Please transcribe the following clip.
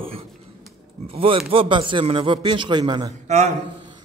Va besê min e, va pênc xweyî me ne.